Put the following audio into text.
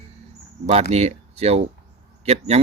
บาดนี้เจียวเก็ดหยัง